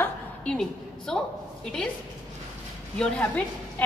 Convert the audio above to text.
Evening. So it is your habit.